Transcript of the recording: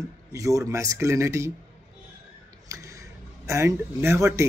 your masculinity and never take.